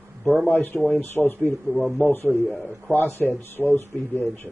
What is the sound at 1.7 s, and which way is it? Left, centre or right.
Speech, centre.